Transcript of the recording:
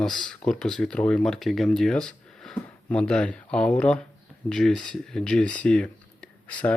У нас корпус від торгової марки Gamdias, модель Aura GC7.